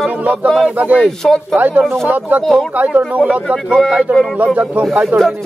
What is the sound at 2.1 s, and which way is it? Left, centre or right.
Speech, right.